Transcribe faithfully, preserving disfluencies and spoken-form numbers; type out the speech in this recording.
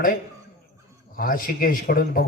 आशिकेश कडून बघू.